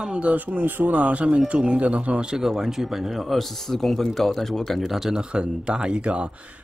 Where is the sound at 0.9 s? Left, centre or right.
Right.